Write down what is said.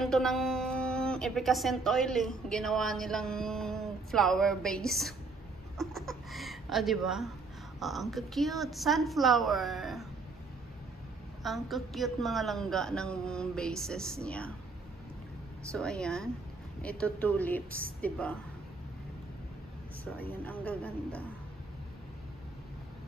Ito ng Efficascent oil eh. Ginawa nilang flower base. Ah, di ba? Ah, ang cute. Sunflower. Ang cute mga langga ng bases niya. So, ayan. Ito tulips, di ba? So, ayan. Ang gaganda.